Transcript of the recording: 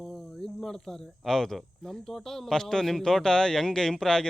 ಇದು ಮಾಡ್ತಾರೆ. ನಮ್ಮ ತೋಟ. ಫಸ್ಟು ನಿಮ್ಮ ತೋಟ ಹೆಂಗೆ ಇಂಪ್ರೂವ್ ಆಗಿದೆ.